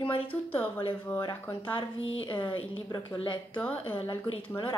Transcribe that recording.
Prima di tutto volevo raccontarvi il libro che ho letto, L'algoritmo e.